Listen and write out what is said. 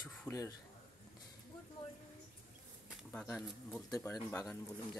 ফুলের বাগান বলতে পারেন, বাগান বলুন।